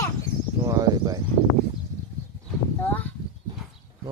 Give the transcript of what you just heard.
નો આવે ભાઈ. તો.